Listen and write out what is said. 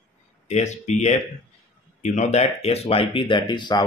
SPF, you know that SYP, that is